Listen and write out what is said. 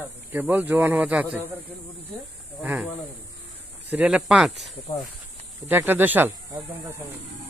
কেবল জোয়ান হওয়া যাচ্ছে। হ্যাঁ, সিরিয়ালে 5। এটা একটা দেশাল। একদম দেশাল।